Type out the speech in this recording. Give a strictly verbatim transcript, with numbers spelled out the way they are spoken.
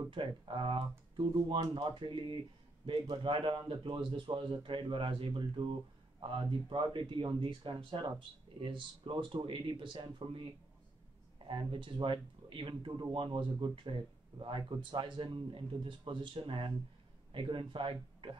Trade. Uh, two to one, not really big, but right around the close, this was a trade where I was able to, uh, the probability on these kind of setups is close to eighty percent for me, and which is why even two to one was a good trade. I could size in into this position, and I could in fact